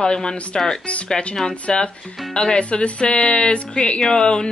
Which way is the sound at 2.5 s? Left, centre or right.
Left.